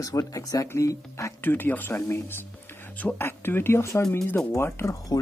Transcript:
What exactly activity of soil means. So activity of soil means the water